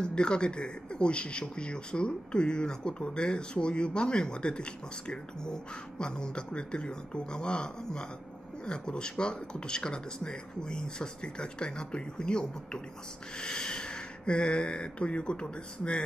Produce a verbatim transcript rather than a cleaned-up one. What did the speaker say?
出かけて美味しい食事をするというようなことで、そういう場面は出てきますけれども、まあ、飲んだくれてるような動画は、まあ、今年は、今年からですね、封印させていただきたいなというふうに思っております。えー、ということですね。